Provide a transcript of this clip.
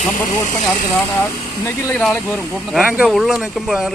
நம்ம ரோட் பண்ணி அடுத்த நாள் இன்னைக்கு இல்லை நாளைக்கு வரும். நாங்கள் உள்ள நிற்குമ്പോൾ.